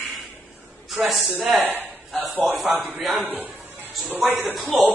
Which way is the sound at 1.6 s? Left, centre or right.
Right.